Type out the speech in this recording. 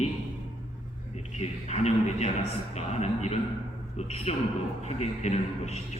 이렇게 반영되지 않았을까 하는 이런 또 추정도 하게 되는 것이죠.